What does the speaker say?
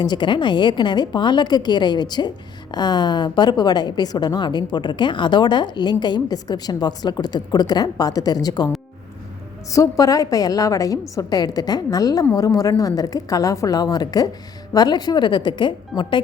தெரிஞ்சுக்கிறேன். நான் ஏற்கனவே பாலக்கு கீரை வச்சு பருப்பு வடை எப்படி சுடணும் அப்படின்னு போட்டிருக்கேன். அதோட லிங்கையும் டிஸ்கிரிப்ஷன் பாக்ஸில் கொடுக்குறேன், பார்த்து தெரிஞ்சுக்கோங்க. சூப்பராக இப்போ எல்லா வடையும் சுட்டை எடுத்துட்டேன். நல்ல மொறு மொறுன்னு வந்திருக்கு, கலர்ஃபுல்லாகவும் இருக்குது. வரலட்சுமி விரதத்துக்கு முட்டை.